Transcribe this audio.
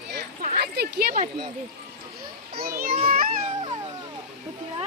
பார்த்து கீழே பார்த்து. போகிற வழியில் பார்த்தீங்கன்னா அங்கங்கே அங்கங்கே.